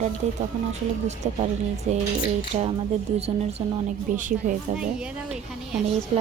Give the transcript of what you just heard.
দিই তখন আসলে বুঝতে পারিনি যে এইটা আমাদের দুজনের জন্য অনেক বেশি হয়ে যাবে। মানে এই।